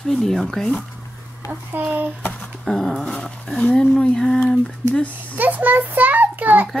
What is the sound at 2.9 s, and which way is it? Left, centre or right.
Speech, centre.